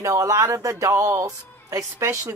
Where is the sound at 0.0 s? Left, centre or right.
Right.